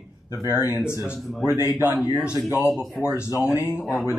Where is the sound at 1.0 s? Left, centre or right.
Centre.